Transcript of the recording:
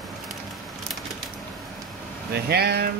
The ham.